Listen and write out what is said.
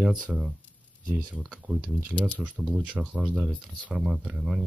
Здесь вот какую-то вентиляцию, чтобы лучше охлаждались трансформаторы, но они